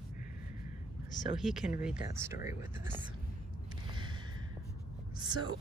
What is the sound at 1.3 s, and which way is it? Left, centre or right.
Speech, centre.